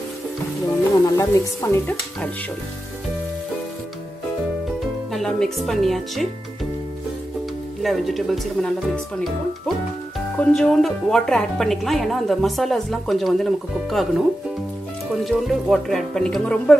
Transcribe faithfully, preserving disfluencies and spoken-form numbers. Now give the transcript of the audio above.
இதை வந்து நான் நல்லா மிக்ஸ் பண்ணிவிட்டு I show. நல்லா மிக்ஸ் பண்ணியாச்சு. எல்லா வெஜிடபிள்ஸையும் நம்ம நல்லா மிக்ஸ் பண்ணியிருக்கோம். இப்போது கொஞ்சோண்டு வாட்டர் ஆட் பண்ணிக்கலாம். ஏன்னா அந்த மசாலாஸ்லாம் கொஞ்சம் வந்து நமக்கு குக் ஆகணும். கொஞ்சோண்டு வாட்டர் ஆட் பண்ணிக்கோங்க. ரொம்ப.